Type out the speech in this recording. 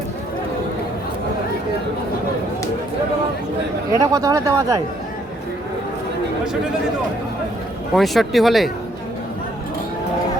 এটা কত হলে দেওয়া যায়? 65 হলে।